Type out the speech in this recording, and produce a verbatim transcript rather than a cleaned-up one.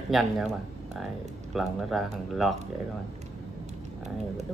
Nhanh nha các bạn. Đấy, lần nó ra hàng loạt vậy các bạn. Đấy.